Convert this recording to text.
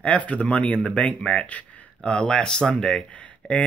after the Money in the Bank match last Sunday.